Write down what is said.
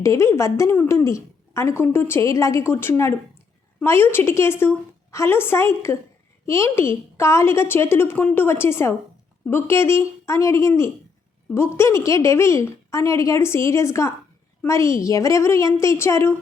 Devil వద్దని ఉంటుంది అనుకుంటూ చైర్ లాగి కూర్చున్నాడు. మయు చిటికేస్తూ, హలో సైక్, ఏంటి ఖాళీగా చేతులుపుకుంటూ వచ్చేశావు, బుక్ ఏది అని అడిగింది. బుక్ దేనికే డెవిల్ అని అడిగాడు సీరియస్గా. మరి ఎవరెవరు ఎంత ఇచ్చారు?